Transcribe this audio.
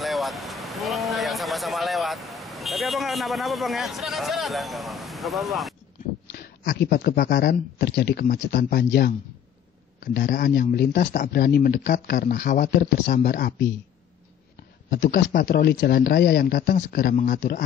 Lewat, yang sama-sama lewat. Tapi abang nggak kenapa-napa, Bang, ya? Nggak apa-apa, Bang. Akibat kebakaran terjadi kemacetan panjang. Kendaraan yang melintas tak berani mendekat karena khawatir tersambar api. Petugas patroli jalan raya yang datang segera mengatur.